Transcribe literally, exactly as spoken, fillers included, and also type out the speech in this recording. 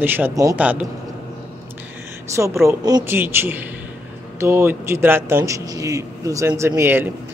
Deixado montado. Sobrou um kit do, de hidratante de duzentos mililitros.